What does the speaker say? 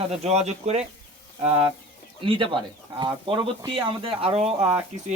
সাথে যোগাযোগ করে নিতে পারে। আর পরবর্তী আমাদের আরও কিছু।